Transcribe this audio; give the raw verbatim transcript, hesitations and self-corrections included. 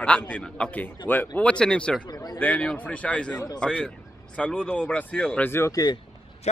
Argentina. Ah, okay. Well, what's your name, sir? Daniel Frischeisen. Okay. Saludo Brasil. Brazil, okay.